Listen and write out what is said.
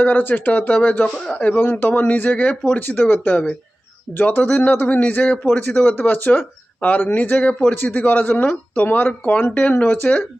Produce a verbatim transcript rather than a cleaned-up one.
করার চেষ্টা করতে হবে যখন এবং তোমার নিজেকে পরিচিত করতে হবে। যতদিন না তুমি নিজেকে পরিচিত করতে পারছো, আর নিজেকে পরিচিতি করার জন্য তোমার কন্টেন্ট হচ্ছে।